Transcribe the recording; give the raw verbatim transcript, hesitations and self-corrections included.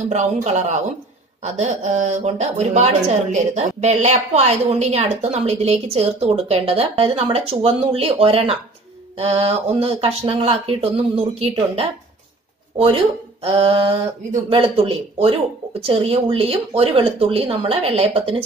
Brown കളറാവും. അത് കൊണ്ട് ഒരുപാട് ചേർക്കരുത്. വെള്ളയപ്പം ആയതുകൊണ്ട് ഇനി അടുത്ത് നമ്മൾ ഇതിലേക്ക് ചേർത്ത് കൊടുക്കേണ്ടത്, അതായത് നമ്മുടെ ചുവന്നുള്ളി ഒരെണ്ണം ഒന്ന് കഷ്ണങ്ങളാക്കിയിട്ടൊന്ന് നുറുക്കിയിട്ടുണ്ട്. ഒരു ഇത് വെളുത്തുള്ളിയും ഒരു ചെറിയ ഉള്ളിയും ഒരു വെളുത്തുള്ളിയും നമ്മൾ വെള്ളയപ്പത്തിന്.